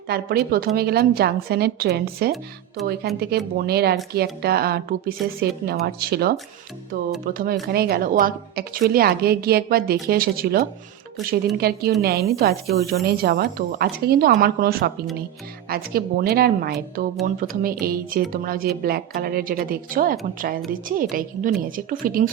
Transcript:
তারপরেই প্রথমে গেলাম জাংশনের ট্রেন্ডসে। তো এখান থেকে বোনের আর কি একটা টু পিসের সেট নেওয়ার ছিল। তো প্রথমে ওখানেই গেল। ও অ্যাকচুয়ালি আগে গিয়ে একবার দেখে এসেছিলো, তো সেদিনকে আর কেউ নেয়নি, তো আজকে ওই জন্যই যাওয়া। তো আজকে কিন্তু আমার কোনো শপিং নেই, আজকে বোনের আর মায়ের। তো বোন প্রথমে এই যে তোমরা যে ব্ল্যাক কালারের যেটা দেখছো এখন ট্রায়াল দিচ্ছি, এটাই কিন্তু নিয়েছি, একটু ফিটিংস।